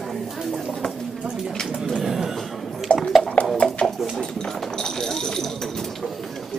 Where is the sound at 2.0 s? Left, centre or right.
Centre.